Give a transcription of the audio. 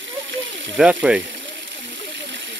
That way.